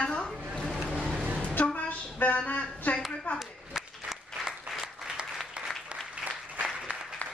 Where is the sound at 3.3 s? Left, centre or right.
Centre.